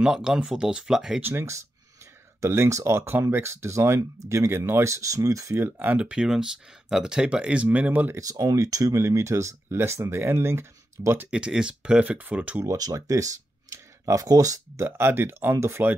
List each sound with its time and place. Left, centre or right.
0.0 s speech: centre
1.2 s speech: right
3.1 s speech: right
4.9 s speech: right
5.8 s speech: right
8.2 s speech: right
11.2 s speech: centre
12.6 s speech: right
14.9 s speech: right